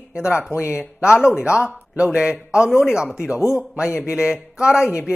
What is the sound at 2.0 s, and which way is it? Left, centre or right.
Speech, centre.